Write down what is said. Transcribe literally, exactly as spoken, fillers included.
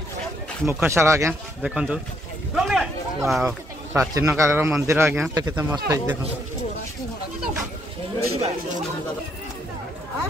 ମୁଖଶାଳା ଆଜ୍ଞା ଦେଖନ୍ତୁ। ୱାଓ, ପ୍ରାଚୀନ କାଳର ମନ୍ଦିର ଆଜ୍ଞା, କେତେ ମସ୍ତ ହେଇଛି ଦେଖନ୍ତୁ।